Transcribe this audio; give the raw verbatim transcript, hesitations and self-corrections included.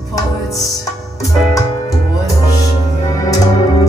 Poets worship.